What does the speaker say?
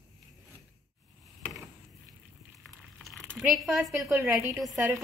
Breakfast बिल्कुल ready to serve.